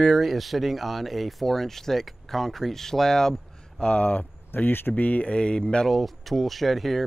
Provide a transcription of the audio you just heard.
Is sitting on a 4-inch thick concrete slab. There used to be a metal tool shed here.